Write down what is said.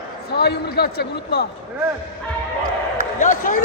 Sağ yumruk atacak, unutma. Evet. Ya söyle.